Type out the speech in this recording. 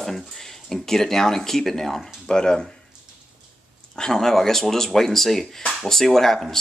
And get it down and keep it down. But I don't know. I guess we'll just wait and see. We'll see what happens.